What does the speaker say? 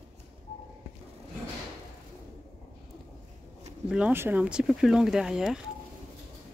Blanche, elle est un petit peu plus longue derrière.